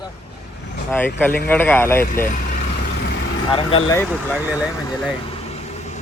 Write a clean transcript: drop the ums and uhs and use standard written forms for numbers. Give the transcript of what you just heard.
नाही, कलिंगड खायला घेतले, कारण का लय भूक लागलेलं आहे, म्हणजे लय.